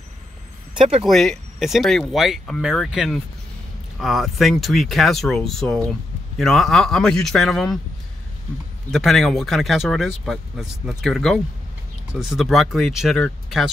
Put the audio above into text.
Typically, it seems very white American thing to eat casseroles. So, you know, I'm a huge fan of them, depending on what kind of casserole it is. But let's give it a go. So this is the broccoli cheddar casserole.